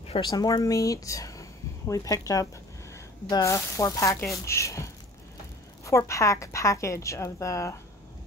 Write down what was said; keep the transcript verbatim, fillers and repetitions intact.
For some more meat, we picked up the four package, four pack package of the